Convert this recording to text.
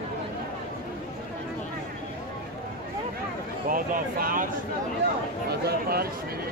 بازار فرش. بازار فرش.